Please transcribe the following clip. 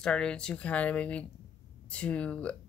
Started to kind of maybe to